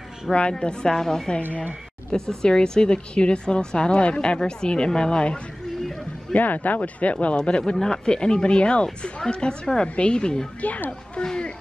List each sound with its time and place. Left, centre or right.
0.3 s a woman's voice: left
6.3 s speech: left
7.3 s a woman's voice: left
10.6 s speech: left
11.2 s a woman's voice: left